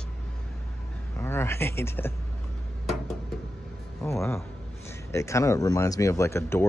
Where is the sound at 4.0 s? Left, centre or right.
Centre.